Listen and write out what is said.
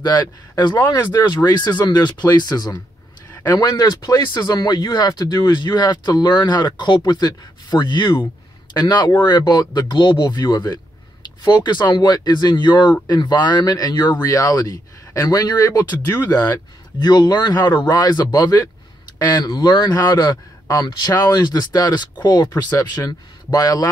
That as long as there's racism, there's placeism. And when there's placeism, what you have to do is you have to learn how to cope with it for you and not worry about the global view of it. Focus on what is in your environment and your reality. And when you're able to do that, you'll learn how to rise above it and learn how to challenge the status quo of perception by